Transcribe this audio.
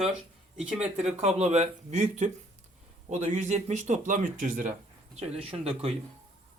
2 metre kablo ve büyük tüp. O da 170, toplam 300 lira. Şöyle şunu da koyayım.